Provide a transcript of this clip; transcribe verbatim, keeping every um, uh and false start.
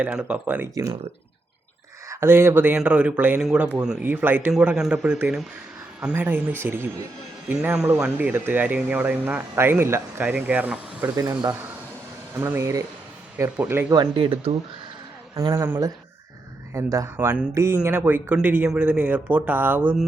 പപ്പ നിൽക്കുന്നത്. അത് കഴിഞ്ഞപ്പോൾ ദേണ്ട ഒരു പ്ലെയിനും കൂടെ പോകുന്നു. ഈ ഫ്ലൈറ്റും കൂടെ കണ്ടപ്പോഴത്തേനും അമ്മയുടെ കയ്യിൽ നിന്ന് ശരിക്കും പോയി. പിന്നെ നമ്മൾ വണ്ടി എടുത്ത്, കാര്യം ഇനി അവിടെ നിന്നാൽ ടൈമില്ല, കാര്യം കയറണം. അപ്പോഴത്തേനും എന്താ നമ്മൾ നേരെ എയർപോർട്ടിലേക്ക് വണ്ടി എടുത്തു. അങ്ങനെ നമ്മൾ എന്താ വണ്ടി ഇങ്ങനെ പോയിക്കൊണ്ടിരിക്കുമ്പോഴത്തേനും എയർപോർട്ട് ആവുന്ന.